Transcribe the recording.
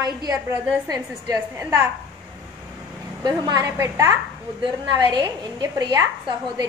My dear brothers and sisters. എന്താ? ബഹുമാനപ്പെട്ട മുതിർന്നവരെ, എന്റെ പ്രിയ സഹോദരി.